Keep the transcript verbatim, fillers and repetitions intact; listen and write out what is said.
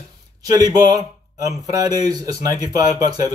Chili bar. Um, Fridays is ninety-five bucks. I have